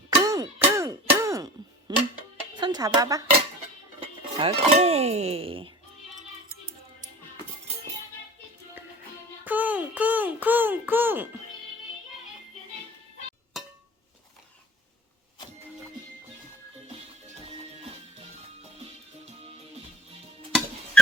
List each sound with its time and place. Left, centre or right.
0.2 s a sound: centre
1.9 s music: centre
2.6 s speech: centre
9.4 s a child's voice: centre